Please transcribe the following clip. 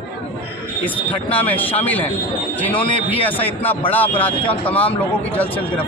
इस घटना में शामिल हैं, जिन्होंने भी ऐसा इतना बड़ा अपराध किया, उन तमाम लोगों की जल्द से जल्द गिरफ्तारी।